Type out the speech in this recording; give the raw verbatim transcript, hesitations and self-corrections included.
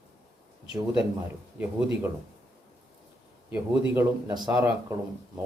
ജൂതന്മാരും യഹൂദികളും യഹൂദികളും നസാറാക്കളും.